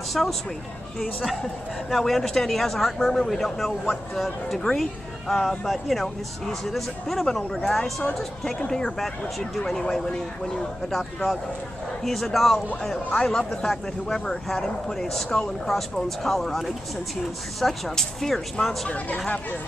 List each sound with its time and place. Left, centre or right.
0.1 s speech: centre
1.9 s speech: centre
13.2 s speech: centre
18.9 s speech: left